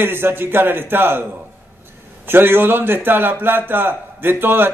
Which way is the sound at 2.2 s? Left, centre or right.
Right.